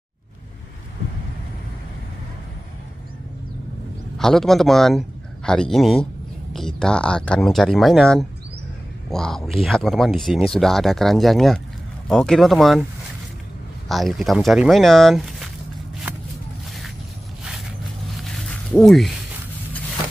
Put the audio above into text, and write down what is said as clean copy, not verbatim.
Halo teman-teman, hari ini kita akan mencari mainan. Wow, lihat teman-teman, di sini sudah ada keranjangnya. Oke teman-teman, ayo kita mencari mainan. Wih.